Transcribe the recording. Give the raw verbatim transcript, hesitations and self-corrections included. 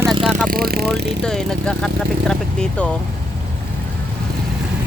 Nagkakabuhol-buhol dito eh, nagkakatraffic-traffic dito oh.